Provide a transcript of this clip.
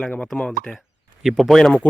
நாங்கள் மொத்தமாக வந்துட்டு இப்போ போய் நம்ம.